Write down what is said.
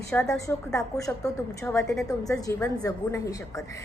दिशा दाखवू शकतो, तुमच्या वतीने तुमचं जीवन जगू नाही शकत.